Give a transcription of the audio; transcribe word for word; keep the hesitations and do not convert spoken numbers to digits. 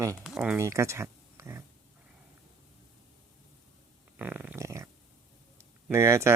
นี่องค์นี้ก็ชัดนะครับ นี่ครับ เนื้อจะ